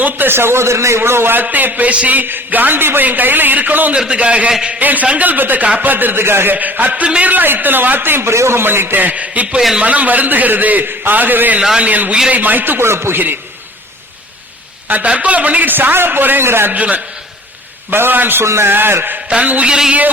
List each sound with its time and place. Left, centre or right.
0.0 s a man's voice: right
3.9 s a man's voice: centre
6.9 s a man's voice: centre
9.6 s a man's voice: centre
9.8 s a man's voice: right
14.8 s a man's voice: right
16.7 s a man's voice: right
17.9 s a man's voice: right
18.4 s a man's voice: right
18.7 s a man's voice: right
19.4 s a man's voice: right